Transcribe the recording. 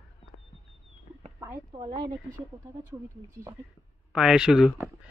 পায়ের তলায় না কিসে কোথাকার ছবি তুলছিস? পায়ে শুধু।